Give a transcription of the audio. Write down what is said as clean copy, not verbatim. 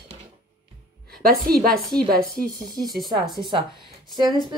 Bah si, bah si, bah si, si, si, c'est ça, c'est ça. C'est un espèce